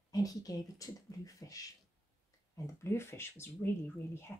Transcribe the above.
And he gave it to the blue fish. And the blue fish was really, really happy.